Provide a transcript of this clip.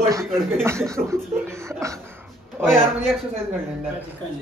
ओ यार मुझे एक्सरसाइज करने दे।